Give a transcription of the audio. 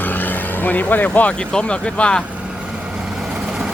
มื้อนี้พ่อได้พ่อกินต้มแล้วคิดว่า